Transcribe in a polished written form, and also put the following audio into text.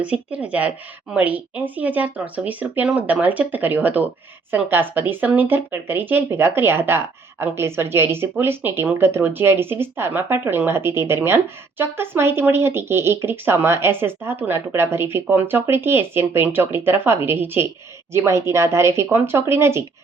70,000 મળી 80,320 રૂપિયાનો મુદ્દામાલ જપ્ત કર્યો હતો. શંકાસ્પદ ઇસમની ધરપકડ કરી જેલ ભેગા કર્યા હતા. અંકલેશ્વર જીઆઈડીસી પોલીસની ટીમ ગતરોજ જીઆઈડીસી વિસ્તારમાં પેટ્રોલિંગમાં હતી. તે દરમિયાન ચોક્કસ માહિતી મળી હતી કે એક રિક્ષામાં એસએસ ધાતુના ટુકડા ભરી ફિકોમ ચોકડીથી એશિયન પેઇન્ટ ચોકડી તરફ આવી રહી છે. જે માહિતીના આધારે ફિકોમ ચોકડી નજીક